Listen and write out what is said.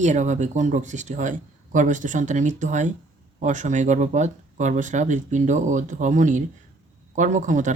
এর অভাবে কোন রোগ সৃষ্টি হয়? গর্ভস্থ সন্তানের মৃত্যু হয়, অসময়ে গর্ভপাত, গর্ভস্রাব, হৃৎপিণ্ড ও ধমনীর কর্মক্ষমতা।